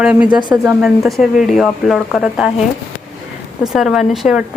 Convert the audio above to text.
मी जसं जमेल तसे व्हिडिओ अपलोड करत आहे. तर सर्वांनी शेवट.